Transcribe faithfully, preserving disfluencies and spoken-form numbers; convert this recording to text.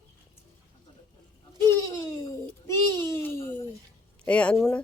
B. B. Hayaan mo na.